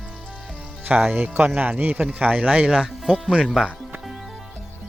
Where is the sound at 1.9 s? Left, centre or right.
Right.